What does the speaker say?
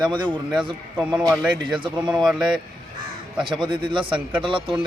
त्यामध्ये उरण्याचं प्रमाण वाढलं आहे, डिझेलचं प्रमाण वाढलं आहे. अशा पद्धतीला संकटाला तोंड.